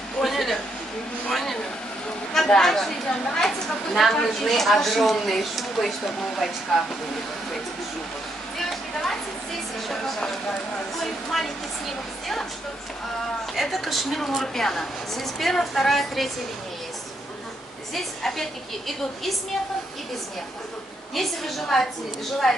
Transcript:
Поняли? Поняли? Да. Так, дальше идем. Давайте какую-то Нам нужны огромные шубы, чтобы мы в очках были вот в этих шубах. Девочки, давайте здесь еще такой маленький снимок сделаем, чтобы... Это кашмир Лоро Пиана. Здесь первая, вторая, третья линия есть. Здесь опять-таки идут и с мехом, и без меха. Если вы желаете.